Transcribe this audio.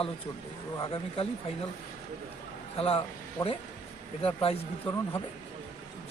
ভালো চলবে এবং আগামীকালই ফাইনাল খেলা পরে এটার প্রাইজ বিতরণ হবে।